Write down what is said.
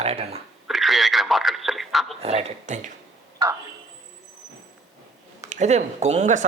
Right అన్న. Free అయినాక నేను మాట్లాడిస్తాను. Right, thank you. అయితే కొంగ.